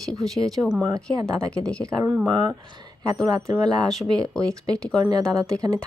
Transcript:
বেশি খুশি হয়েছে ও মাকে আর দাদাকে দেখে, কারণ মা এত রাত্রেবেলা আসবে ও এক্সপেক্টই করেনি, আর দাদা তো এখানে।